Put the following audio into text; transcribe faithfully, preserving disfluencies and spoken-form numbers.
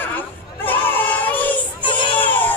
Very still.